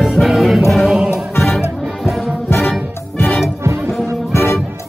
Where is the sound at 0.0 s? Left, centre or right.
Centre.